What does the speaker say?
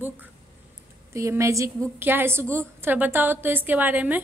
Book. तो ये magic book क्या है सुगु, थोड़ा बताओ तो इसके बारे में।